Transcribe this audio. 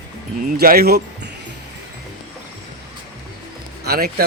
যাই হোক, আরেকটা।